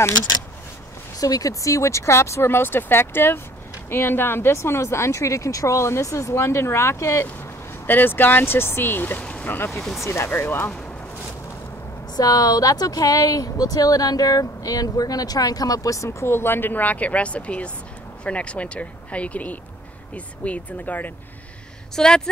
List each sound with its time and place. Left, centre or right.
1.2 s speech: left
7.8 s speech: left
9.2 s a sound: centre
9.7 s speech: centre
10.0 s speech: left
10.4 s speech: left
12.2 s speech: left
21.9 s speech: centre